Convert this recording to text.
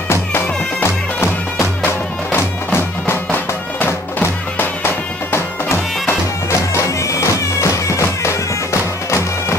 (no speech)